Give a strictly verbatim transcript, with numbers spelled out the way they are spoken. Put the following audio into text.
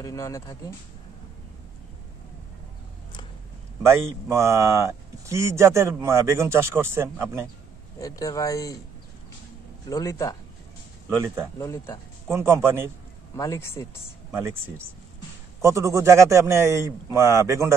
ইউনিয়নে থাকি। ভাই, কি জাতের বেগুন চাষ করছেন আপনি? এটা ভাই ললিতা। ললিতা। ললিতা। কোন কোম্পানির? মালিক সিডস। মালিক সিডস। কতটুকু জায়গাতে আপনি এই বেগুনটা?